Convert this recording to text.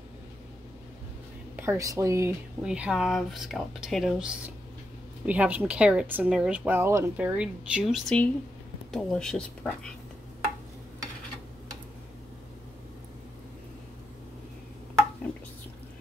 Parsley, we have scalloped potatoes, we have some carrots in there as well, and a very juicy, delicious broth. I'm just